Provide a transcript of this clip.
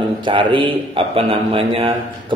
Mencari apa namanya.